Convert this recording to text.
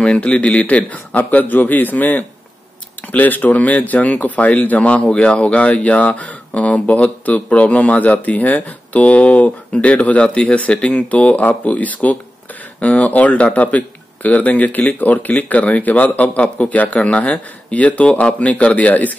Permanently deleted. आपका जो भी इसमें प्ले स्टोर में जंक फाइल जमा हो गया होगा या बहुत प्रॉब्लम आ जाती है तो डेड हो जाती है सेटिंग, तो आप इसको ऑल डाटा पे कर देंगे क्लिक। और क्लिक करने के बाद अब आपको क्या करना है, ये तो आपने कर दिया। इसके।